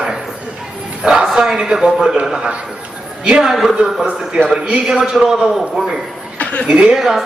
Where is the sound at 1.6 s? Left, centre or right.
Centre.